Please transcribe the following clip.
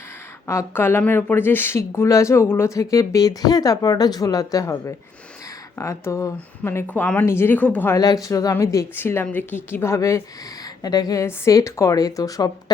কলামের ওপরে যে শিকগুলো আছে ওগুলো থেকে বেঁধে তারপর ওটা ঝোলাতে হবে। তো মানে খুব আমার নিজেরই খুব ভয় লাগছিলো। তো আমি দেখছিলাম যে কীভাবে এটাকে সেট করে, তো সবটা।